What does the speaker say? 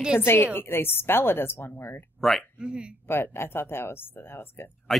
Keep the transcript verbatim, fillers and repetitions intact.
Because they, they spell it as one word. Right. Mm-hmm. But I thought that was, that was good. I